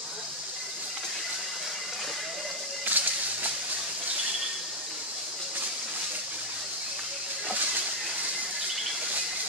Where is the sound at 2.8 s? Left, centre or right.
Right.